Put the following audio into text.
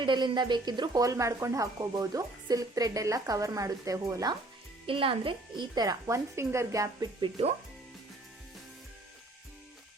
ನೀಡಲಿಂದ ಬೇಕಿದ್ರೂ ಹೋಲ್ ಮಾಡ್ಕೊಂಡು ಹಾಕೋಬಹುದು. ಸಿಲ್ಕ್ ಥ್ರೆಡ್ ಎಲ್ಲ ಕವರ್ ಮಾಡುತ್ತೆ ಹೋಲ. ಇಲ್ಲ ಅಂದರೆ ಈ ಥರ one finger gap ಬಿಟ್ಬಿಟ್ಟು.